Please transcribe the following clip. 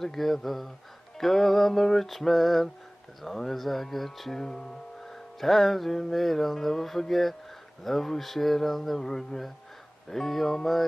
Together. Girl, I'm a rich man, as long as I got you. Times we made, I'll never forget. Love we shared, I'll never regret. Baby, you're my